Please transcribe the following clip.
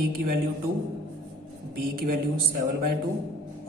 की value 2, b की value 7/2।